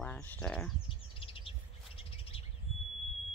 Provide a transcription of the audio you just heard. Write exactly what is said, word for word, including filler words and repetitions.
Flash there.